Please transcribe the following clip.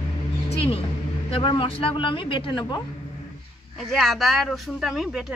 চিনি। তো এবার মশলাগুলো আমি বেটে নেব। এই যে আদা রসুনটা আমি বেটে।